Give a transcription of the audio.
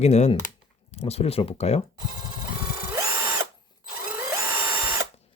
여기는 한번 소리를 들어볼까요?